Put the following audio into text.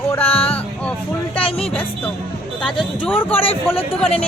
ওরা ফুল টাইমই ব্যস্ত, তো তাদের জোর করে ফলের দোকানে নিয়ে।